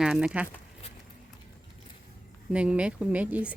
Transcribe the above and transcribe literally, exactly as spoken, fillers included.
งามนะคะ หนึ่งเมตรคูณเมตรยี่สิบ